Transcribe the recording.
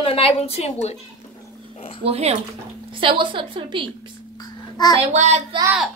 A night routine with him. Say what's up to the peeps. Say what's up.